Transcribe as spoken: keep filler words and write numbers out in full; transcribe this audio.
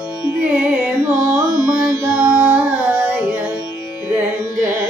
देहो मगाय रंग.